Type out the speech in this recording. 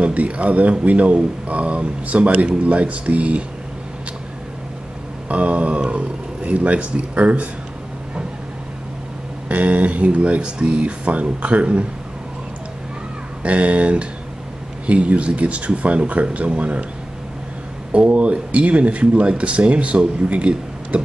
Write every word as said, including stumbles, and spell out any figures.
Of the other. We know um, somebody who likes the uh, he likes the earth, and he likes the final curtain, and he usually gets two final curtains and one earth. Or even if you like the same soap, you can get the